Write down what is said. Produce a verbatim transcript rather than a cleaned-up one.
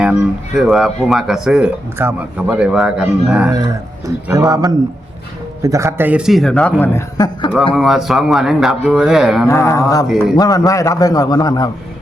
นคือว่าผู้มักก็ซื้อ ครับ ก็บ่ได้ว่ากันนะ เออแต่ว่ามันเป็นตะคัดใจ FC เถอะเนาะมันเนี่ย ลองมันว่าสองวันยังดับอยู่เด้แม่นบ่ อ่าครับ ที่ วันวันไหวดับไปก่อนวันนั้นครับ